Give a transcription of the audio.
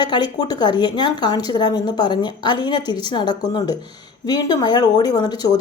കളിക്കൂട്ടുകാരിയെ ഞാൻ കാണിച്ചു തരാമെന്ന് പറഞ്ഞ് അലീന തിരിച്ചു നടക്കുന്നുണ്ട്. വീണ്ടും അയാൾ ഓടി വന്നിട്ട്.